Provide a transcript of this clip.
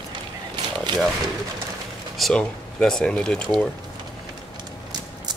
Yeah, I feel you. So that's the end of the tour.